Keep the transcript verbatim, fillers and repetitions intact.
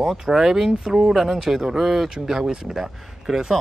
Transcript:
Driving Through라는 제도를 준비하고 있습니다. 그래서.